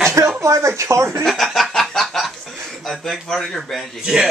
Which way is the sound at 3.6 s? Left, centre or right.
Centre.